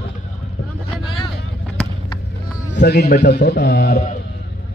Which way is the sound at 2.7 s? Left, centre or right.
Left.